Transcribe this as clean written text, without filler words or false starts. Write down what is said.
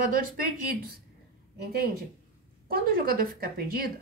Jogadores perdidos, entende? Quando o jogador ficar perdido,